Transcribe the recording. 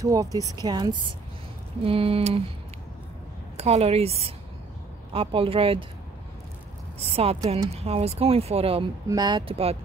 Two of these cans. Color is apple red satin. I was going for a matte, but